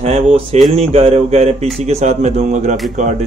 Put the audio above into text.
हैं वो सेल नहीं कर रहे, वो कह रहे हैं पीसी के साथ मैं दूंगा ग्राफिक कार्ड।